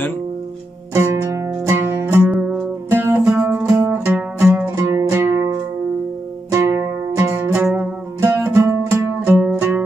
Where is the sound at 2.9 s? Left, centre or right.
Right.